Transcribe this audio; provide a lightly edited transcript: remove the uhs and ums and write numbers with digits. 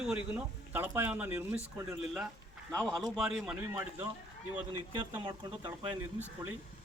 ಇಲ್ಲಿವರೆಗೂ ತಳಪಾಯವನ್ನು ನಿರ್ಮಿಸಿಕೊಂಡಿರಲಿಲ್ಲ. ನಾವು ಹಲವು ಬಾರಿ ಮನವಿ ಮಾಡಿದ್ದು, ನೀವು ಅದನ್ನು ಇತ್ಯರ್ಥ ಮಾಡಿಕೊಂಡು ತಳಪಾಯ ನಿರ್ಮಿಸ್ಕೊಳ್ಳಿ.